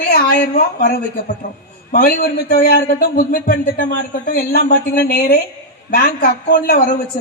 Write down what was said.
1000 ரூபா வரவு வைக்கப்பட்டுரும். மகளிர் உரிமை தொகையா இருக்கட்டும், புதுமை பெண் திட்டமா இருக்கட்டும், எல்லாம் பார்த்தீங்கன்னா நேரே பேங்க் அக்கௌண்ட்ல வரவு வச்சு.